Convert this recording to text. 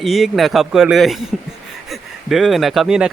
อีกนะครับก็เลย เด้อนะครับนี่นะ